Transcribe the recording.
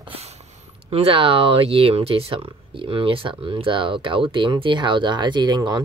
咁就2月5至5月15就9點之後就喺市政廣。